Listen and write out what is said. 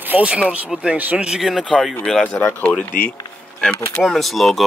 Most noticeable thing, as soon as you get in the car, you realize that I coded the M Performance logo.